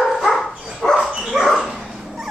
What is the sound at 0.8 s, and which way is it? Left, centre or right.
Dog, left.